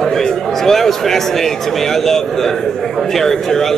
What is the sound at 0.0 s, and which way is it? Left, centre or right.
A man's voice, centre.